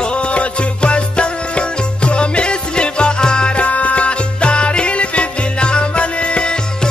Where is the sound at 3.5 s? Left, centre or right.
Left.